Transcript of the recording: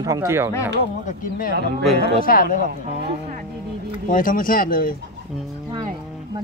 ท่องเที่ยวนะครับ แม่ลงมันก็กินแม่ เบิ่งกบ ธรรมชาติเลยครับ อ๋อ ค่ะดีดีดี ปล่อยธรรมชาติเลย ใช่